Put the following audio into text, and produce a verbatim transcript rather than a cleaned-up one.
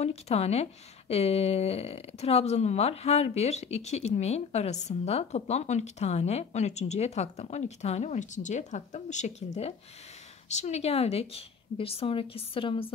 on iki tane e, trabzanım var. Her bir iki ilmeğin arasında toplam on iki tane on üçüncüye taktım. on iki tane on üçüncüye taktım bu şekilde. Şimdi geldik bir sonraki sıramıza.